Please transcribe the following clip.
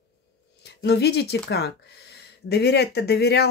Но видите как? Доверять-то доверял.